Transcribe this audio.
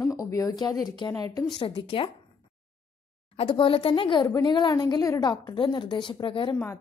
ഉപയോഗിക്കാതിരിക്കാനായിട്ടും ശ്രദ്ധിക്കുക. അതുപോലെ തന്നെ ഗർഭിണികളാണെങ്കിൽ ഒരു ഡോക്ടറുടെ നിർദ്ദേശപ്രകാരം മാത്രം.